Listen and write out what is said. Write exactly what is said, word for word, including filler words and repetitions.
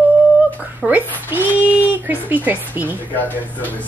Crispy, crispy, crispy. It got instantly.